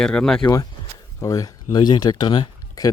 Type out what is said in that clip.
તૈયાર કરી નાખ્યું હોય, હવે લઈ જઈએ ટ્રેક્ટરને.